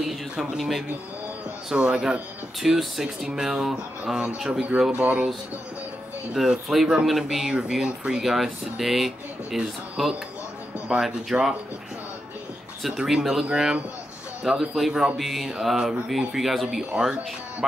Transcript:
Ejuice Company maybe. So I got two 60 ml Chubby Gorilla bottles. The flavor I'm going to be reviewing for you guys today is Hook by The Drop. It's a 3 milligram. The other flavor I'll be reviewing for you guys will be Arch by